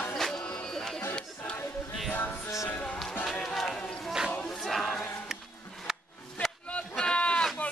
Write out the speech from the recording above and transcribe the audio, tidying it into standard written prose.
Not just like, yeah, I'm certain that it happens all the time.